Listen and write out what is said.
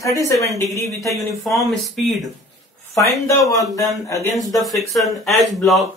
37 degree with a uniform speed. Find the work done against the friction as block.